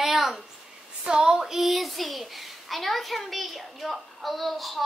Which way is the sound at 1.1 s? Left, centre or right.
Centre.